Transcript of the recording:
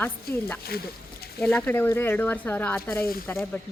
ಜಾಸ್ತಿ ಇಲ್ಲ ಇದು. ಎಲ್ಲ ಕಡೆ ಹೋದರೆ 2,500 ಆ ಥರ ಹೇಳ್ತಾರೆ, ಬಟ್.